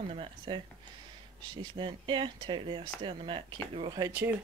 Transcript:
On the mat, so she's learned, yeah, totally, I'll stay on the mat, keep the rawhide chew.